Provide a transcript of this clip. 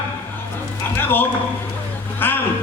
ฟังนะผม ห้าม